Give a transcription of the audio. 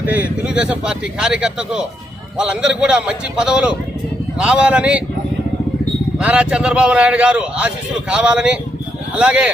Telugu Desam party కార్యకర్తకు వాళ్ళందరూ కూడా మంచి పదవులు రావాలని, నారా చంద్రబాబు నాయుడు గారు ఆశీస్సులు కావాలని, అలాగే.